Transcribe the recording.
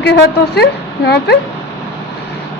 के हाथों से यहाँ पे।